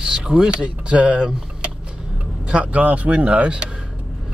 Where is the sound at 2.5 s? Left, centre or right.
Right.